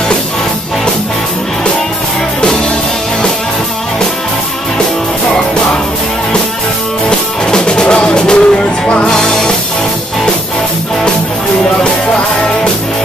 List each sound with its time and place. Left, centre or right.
7.1 s music: left